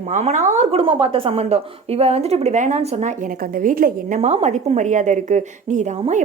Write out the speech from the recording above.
மாமனார் குடும்பம் பார்த்த சம்மந்தம், இவ வந்துட்டு இப்படி வேணான்னு சொன்னா எனக்கு அந்த வீட்டில் என்னமா மதிப்பு மரியாதை இருக்கு, நீ தாமா.